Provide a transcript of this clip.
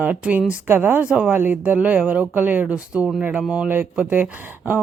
Twins కదా, so వాళ్ళిద్దరిలో ఎవరో ఒకరు ఏడుస్తూ ఉండడము, లేకపోతే.